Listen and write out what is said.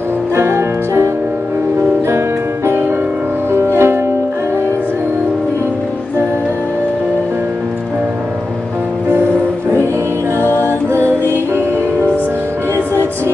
Tóc trắng đong đưa em ai du tìm rơi. The rain on the leaves is a